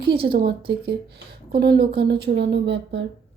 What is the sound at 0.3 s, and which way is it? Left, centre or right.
Speech, right.